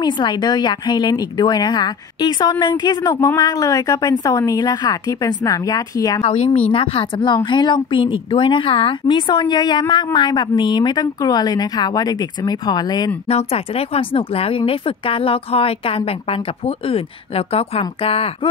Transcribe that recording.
มีสไลเดอร์ยักษ์ให้เล่นอีกด้วยนะคะ อีกโซนหนึ่งที่สนุกมากๆเลยก็เป็นโซนนี้แหละค่ะ ที่เป็นสนามหญ้าเทียมเขายังมีหน้าผาจำลองให้ลองปีนอีกด้วยนะคะ มีโซนเยอะแยะมากมายแบบนี้ไม่ต้องกลัวเลยนะคะ ว่าเด็กๆจะไม่พอเล่น นอกจากจะได้ความสนุกแล้วยังได้ฝึกการรอคอยการแบ่งปันกับผู้อื่น แล้วก็ความกล้า